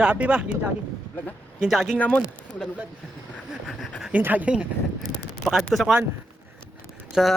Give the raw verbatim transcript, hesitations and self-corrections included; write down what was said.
Grabe ba? Ginjogging. Ulan na. Ginjogging namon. Ulan-ulan. Ginjogging. Pakadto sa kwan. Sa.